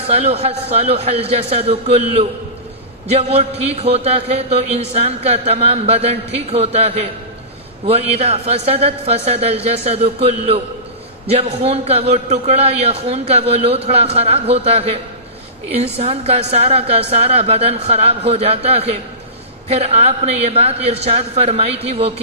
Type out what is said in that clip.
सलुहत सलुहल जसद कुल्लु, जब वो ठीक होता है तो इंसान का तमाम बदन ठीक होता है। व इज़ा फसदत फसदल जसद कुल्लु, जब खून का वो टुकड़ा या खून का वो लोथड़ा ख़राब होता है, इंसान का सारा का सारा बदन ख़राब हो जाता है। फिर आपने ये बात इरशाद फरमाई थी वो।